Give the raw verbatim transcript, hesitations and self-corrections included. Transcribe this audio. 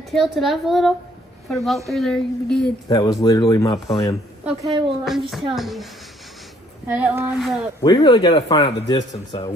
Tilt it up a little, put a bolt through there, you be good. That was literally my plan. Okay, well, I'm just telling you. That it lines up. We really gotta find out the distance, though.